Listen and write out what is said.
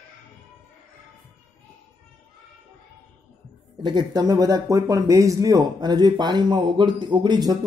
એટલે કે તમે બધા કોઈ પણ બેઝ લ્યો અને જો એ પાણીમાં ઓગળી જતું.